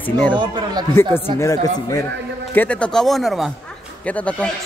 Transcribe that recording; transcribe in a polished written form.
Cocinero. No, pero la que De cocinero a cocinero. ¿Qué te tocó a vos, Norma? ¿Qué te tocó?